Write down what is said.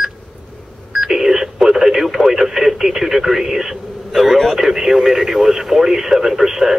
With a dew point of 52 degrees. The relative humidity was 47%.